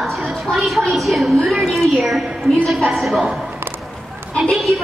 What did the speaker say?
To the 2022 Lunar New Year Music Festival. And thank you.